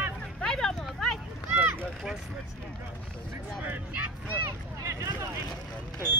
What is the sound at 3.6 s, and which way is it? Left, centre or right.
Speech, right.